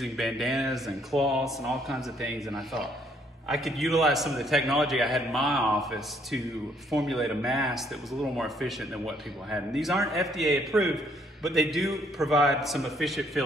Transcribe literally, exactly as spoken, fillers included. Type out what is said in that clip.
Bandanas and cloths and all kinds of things, and I thought I could utilize some of the technology I had in my office to formulate a mask that was a little more efficient than what people had. And these aren't F D A approved, but they do provide some efficient filters.